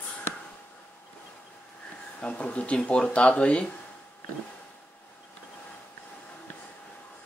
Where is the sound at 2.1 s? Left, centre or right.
Centre.